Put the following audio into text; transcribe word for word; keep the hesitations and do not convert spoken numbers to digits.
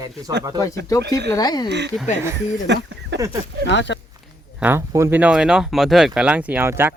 ก็สิจบคลิปแล้วได้สิบแปดนาทีแล้วเนาะ เอา เอาพูนพี่น้องเอ้ยเนาะบ่เทิดกำลังสิเอาจัก